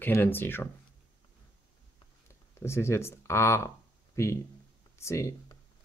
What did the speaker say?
Kennen Sie schon. Das ist jetzt A, B, C.